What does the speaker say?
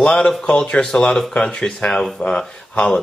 A lot of cultures, a lot of countries have holidays.